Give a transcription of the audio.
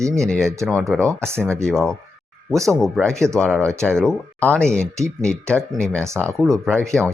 ပြေးမြင်နေတဲ့ကျွန်တော်အတွက်တော့အဆင်မပြေပါဘူး။ဝတ်စုံကို bright ဖြစ်သွားတာတော့ကြိုက်သလိုအားနေရင် deep နေ dark နေမှအစားအခုလို bright ဖြစ်အောင်။